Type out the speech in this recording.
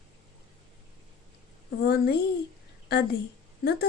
Вони, ади, на.